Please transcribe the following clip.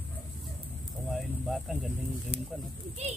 Kawain ng bata, ang gandang gawin ko, ano?